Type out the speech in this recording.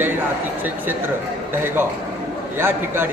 जैन अतिशय क्षेत्र दहेगाव या ठिकाणी.